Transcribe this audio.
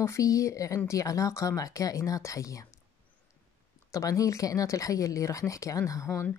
في عندي علاقة مع كائنات حية. طبعا هي الكائنات الحية اللي رح نحكي عنها هون.